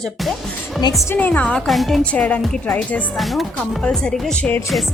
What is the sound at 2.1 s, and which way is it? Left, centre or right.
Speech, left.